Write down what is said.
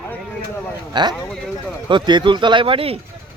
হ্যাঁ, ও তেঁতুলতলায় বাড়ি।